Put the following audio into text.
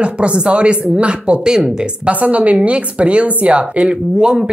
Los procesadores más potentes. Basándome en mi experiencia, el OnePlus